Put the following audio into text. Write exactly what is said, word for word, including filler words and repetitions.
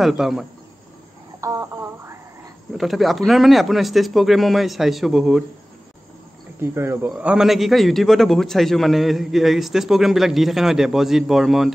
ভাল পাওঁ মই। অঁ অঁ। তথাপি আপোনাৰ মানে আপোনাৰ ষ্টেজ প্ৰগ্ৰেমো মই চাইছোঁ বহুত। কি কয় ৰ'ব, অঁ মানে কি কয়, ইউটিউবতো বহুত চাইছোঁ, মানে ষ্টেজ প্ৰগ্ৰেমবিলাক দি থাকে নহয় দেৱজিত বৰ্মন।